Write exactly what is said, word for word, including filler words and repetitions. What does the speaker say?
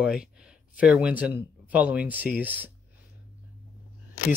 Fair winds and following seas. He